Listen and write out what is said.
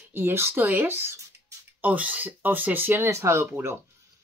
Y esto es obsesión en estado puro.